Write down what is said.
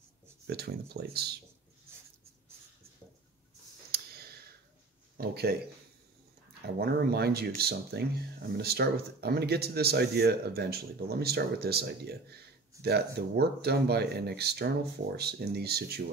between the plates. Okay, I want to remind you of something. I'm going to get to this idea eventually, but let me start with this idea that the work done by an external force in these situations.